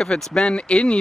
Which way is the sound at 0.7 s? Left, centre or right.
Left.